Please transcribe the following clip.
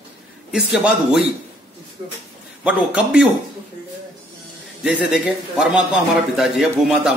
इसके बाद वही, बट वो कब भी हो। जैसे देखे, परमात्मा हमारा पिताजी है, भूमाता।